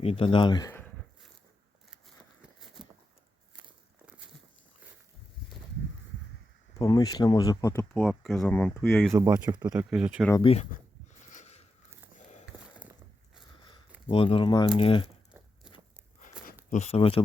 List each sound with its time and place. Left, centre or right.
0.0 s speech: left
6.7 s speech: centre
8.0 s speech: centre
9.1 s speech: centre
9.7 s speech: centre
10.4 s speech: left
11.2 s a sound: left
14.1 s speech: left
16.6 s speech: left